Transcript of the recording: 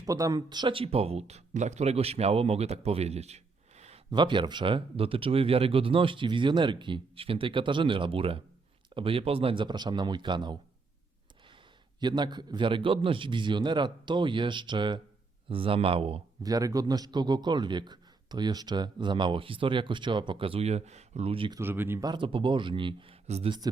Podam trzeci powód, dla którego śmiało mogę tak powiedzieć. Dwa pierwsze dotyczyły wiarygodności wizjonerki świętej Katarzyny Labouré. Aby je poznać, zapraszam na mój kanał. Jednak wiarygodność wizjonera to jeszcze za mało. Wiarygodność kogokolwiek to jeszcze za mało. Historia Kościoła pokazuje ludzi, którzy byli bardzo pobożni, zdyscyplinowani.